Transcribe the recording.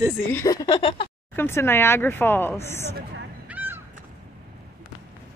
Dizzy. Welcome to Niagara Falls.